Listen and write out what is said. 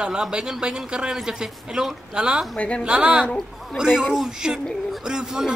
लाला बैगन बैगन कर रहा है ना जब से। हेलो लाला, लाला, अरे अरे शिट, अरे फोन।